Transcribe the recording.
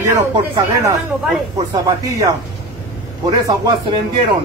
Vendieron por cadenas, por zapatillas, por esa weá se vendieron.